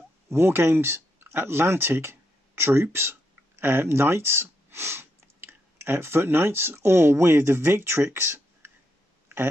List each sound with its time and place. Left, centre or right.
0.3 s speech: right